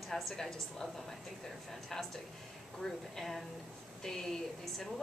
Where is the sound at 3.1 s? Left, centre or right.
Centre.